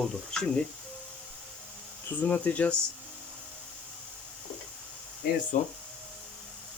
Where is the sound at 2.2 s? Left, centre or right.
Left.